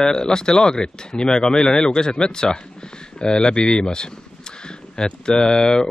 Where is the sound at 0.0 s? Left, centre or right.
Centre.